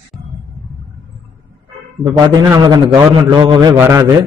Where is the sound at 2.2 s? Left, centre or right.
Centre.